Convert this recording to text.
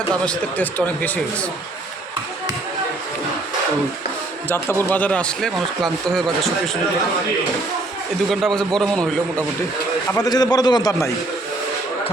দামের সাথে টেস্ট অনেক বেশি হয়েছে। তো যাত্রাপুর বাজারে আসলে মানুষ ক্লান্ত হয়ে বাজার শপিং শুরু করে। এই দোকানটা অবশ্য বড় মনে হইলো মোটামুটি। আপনাদের সাথে বড় দোকান তার নাই।